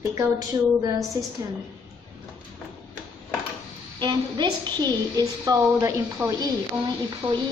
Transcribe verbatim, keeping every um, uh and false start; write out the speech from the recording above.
We go to the system. And this key is for the employee, only employee.